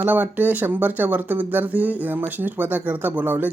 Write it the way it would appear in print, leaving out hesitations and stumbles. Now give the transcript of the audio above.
मला वाटते 100च्या वरती विद्यार्थी मशिनिस्ट पदाकरता बोलावले.